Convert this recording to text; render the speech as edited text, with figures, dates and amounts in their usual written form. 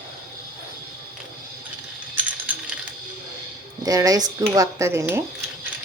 ಎರಡು ice cube ಹಾಕ್ತಾಯಿದ್ದೀನಿ.